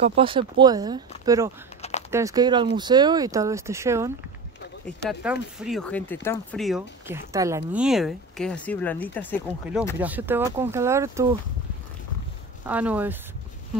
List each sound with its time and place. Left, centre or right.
0.0 s speech: centre
1.8 s a sound: left
2.0 s speech: centre
12.6 s speech: centre